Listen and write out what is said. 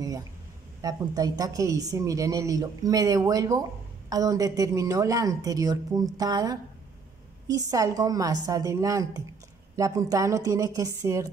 La puntadita que hice, miren el hilo. Me devuelvo a donde terminó la anterior puntada y salgo más adelante. La puntada no tiene que ser